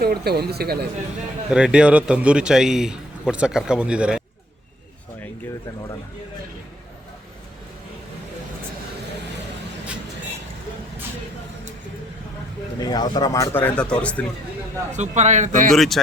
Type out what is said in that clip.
ಒಂದು ಸಿಗಲ್ಲ ಇದು. ರೆಡ್ಡಿ ಅವರು ತಂದೂರಿ ಚಾಯಿ ಕೊಡ್ಸಕ್ಕೆ ಕರ್ಕೊ ಬಂದಿದ್ದಾರೆ. ಸೊ ಹೆಂಗಿರುತ್ತೆ ನೋಡೋಣ. ನಿಮಗೆ ಯಾವ ಥರ ಮಾಡ್ತಾರೆ ಅಂತ ತೋರಿಸ್ತೀನಿ. ಸೂಪರ್ ಆಗಿರುತ್ತೆ. ತಂದೂರಿ ಚಾಯ್.